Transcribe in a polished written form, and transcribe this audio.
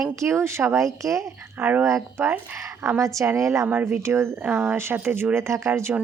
Thank you সবাইকে আরও একবার আমার চ্যানেল, আমার ভিডিও সাথে জুড়ে থাকার জন্য।